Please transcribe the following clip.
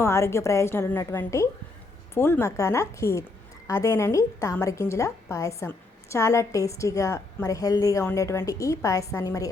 ఆరోగ్య ప్రయోజనాలు ఉన్నటువంటి ఫూల్ మఖానా ఖీర్, అదేనండి తామర గింజల పాయసం. చాలా టేస్టీగా మరి హెల్తీగా ఉండేటువంటి ఈ పాయసాన్ని మరి.